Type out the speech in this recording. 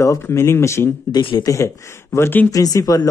Of milling machine देख लेते हैं। Working principle.